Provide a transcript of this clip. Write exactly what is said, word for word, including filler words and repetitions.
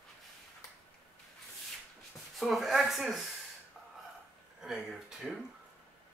So if x is negative two,